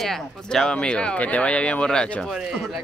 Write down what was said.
Chao, amigo, que te vaya bien borracho.